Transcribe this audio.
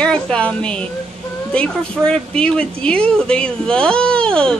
About me. They prefer to be with you. They love.